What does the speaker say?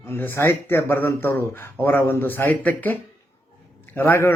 ಅಂದರೆ ಸಾಹಿತ್ಯ ಬರೆದಂಥವರು ಅವರ ಒಂದು ಸಾಹಿತ್ಯಕ್ಕೆ ರಾಗ.